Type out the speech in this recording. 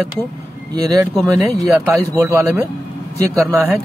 को ये रेड को मैंने ये 48 वोल्ट वाले में चेक करना है।